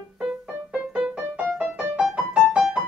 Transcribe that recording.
(no speech)